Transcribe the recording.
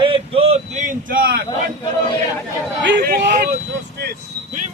एक, दो, तीन, चार. We want justice.